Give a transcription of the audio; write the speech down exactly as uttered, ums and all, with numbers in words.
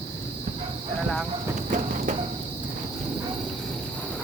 Yan na lang.